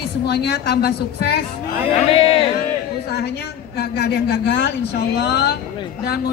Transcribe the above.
Semuanya tambah sukses. Amin. Usahanya gak ada yang gagal, insya Allah. Dan.